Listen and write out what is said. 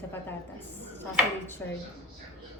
Sa patatas. Saka si Richard.